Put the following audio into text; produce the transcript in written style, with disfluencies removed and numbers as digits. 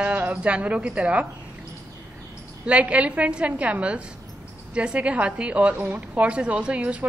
जानवरों की तरह। Like elephants and camels, जैसे कि हाथी और ऊँट, horse is also used for